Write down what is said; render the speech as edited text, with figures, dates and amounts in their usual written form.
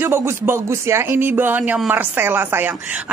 Bagus-bagus ya. Ini bahannya Marcella sayang.